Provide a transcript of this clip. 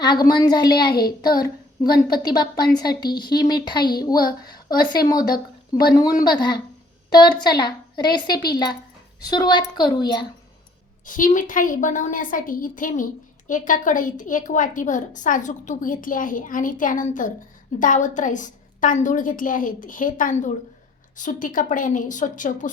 आगमन झाले आहे. तर गणपती बाप्पांसाठी ही मिठाई व असे मोदक बनवून बघा. तर चला रेसिपीला सुरुवात करूया. ही मिठाई बनवण्यासाठी इथे मी एका कढईत एक वाटीभर साजूक तूप घेतले आहे आणि त्यानंतर दावत राईस तांदूळ घेतले आहेत. हे तांदूळ सुती कपड्याने स्वच्छ पुसून.